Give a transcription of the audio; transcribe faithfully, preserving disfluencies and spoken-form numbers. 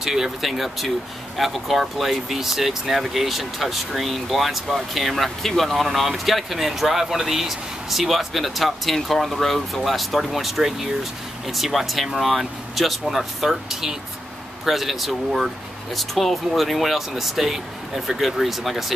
To everything up to Apple CarPlay, V six, navigation, touchscreen, blind spot camera. Keep going on and on, but you gotta come in, drive one of these, see why it's been a top ten car on the road for the last thirty-one straight years, and see why Tameron just won our thirteenth President's Award. It's twelve more than anyone else in the state, and for good reason. Like I said,